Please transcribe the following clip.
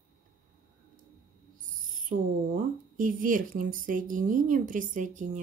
Со и верхним соединением присоединяем.